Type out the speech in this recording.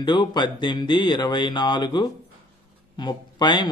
18, 24, 30.